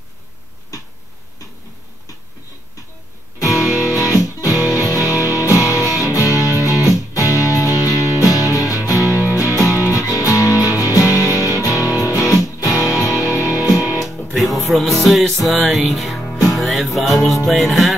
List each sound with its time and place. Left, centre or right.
3.3 s music: left
14.3 s music: centre